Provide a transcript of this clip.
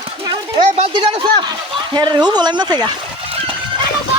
এই বালতি টানো। হ্যাঁ রে, বলাই মাছে গা।